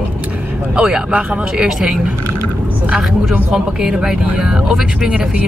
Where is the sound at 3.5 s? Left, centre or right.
Centre.